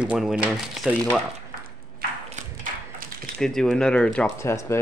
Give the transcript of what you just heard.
One winner. So you know what? I'm just gonna do another drop test, but.